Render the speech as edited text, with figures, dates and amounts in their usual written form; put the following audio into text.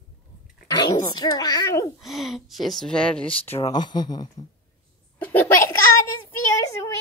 I'm strong. She's very strong. Oh my God, this feels.